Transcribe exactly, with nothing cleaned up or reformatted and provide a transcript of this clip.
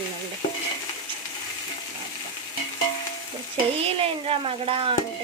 ఇప్పుడు చెయ్యలేనురా మగడా అంటే.